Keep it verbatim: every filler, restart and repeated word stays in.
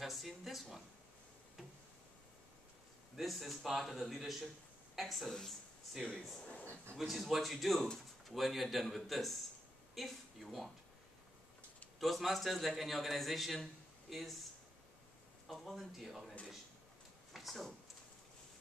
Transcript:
Have seen this one. This is part of the Leadership Excellence series, which is what you do when you're done with this, if you want. Toastmasters, like any organization, is a volunteer organization. So,